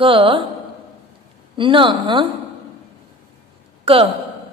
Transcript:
क, न, क।